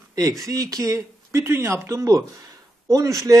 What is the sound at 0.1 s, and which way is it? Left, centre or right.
Speech, right.